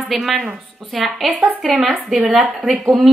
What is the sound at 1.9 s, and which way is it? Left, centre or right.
Speech, right.